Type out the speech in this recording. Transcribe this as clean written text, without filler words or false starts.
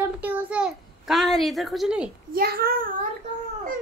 उसे। कहाँ है इधर खुजली? यहाँ और कहाँ?